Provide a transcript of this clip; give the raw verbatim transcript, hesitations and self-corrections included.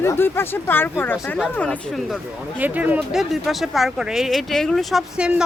দুই পাশে পার করা, তাই না? অনেক সুন্দর, নেটের মধ্যে দুই পাশে পার করা। এটা এগুলো সব সেম।